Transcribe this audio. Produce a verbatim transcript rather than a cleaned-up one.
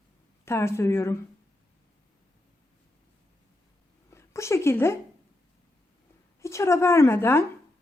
Ters örüyorum. Bu şekilde hiç ara vermeden.